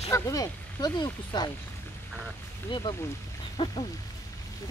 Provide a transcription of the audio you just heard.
А, диви, що ти його кусаєш? Диви, бабунька.